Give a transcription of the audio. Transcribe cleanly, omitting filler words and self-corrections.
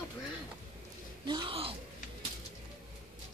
No.